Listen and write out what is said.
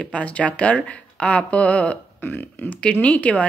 पास जाकर आप किडनी के बारे।